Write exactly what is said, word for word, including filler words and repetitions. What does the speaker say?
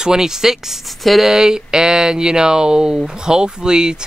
twenty-sixth today, and you know, hopefully.